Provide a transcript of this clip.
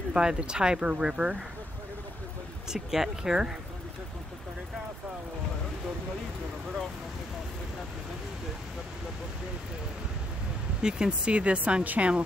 By the Tiber River to get here. You can see this on Channel